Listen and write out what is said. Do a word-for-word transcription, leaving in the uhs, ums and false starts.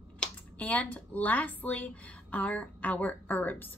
And lastly are our herbs.